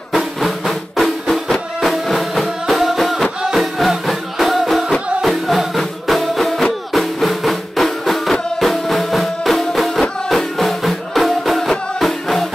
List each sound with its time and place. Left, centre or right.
0.1 s music: centre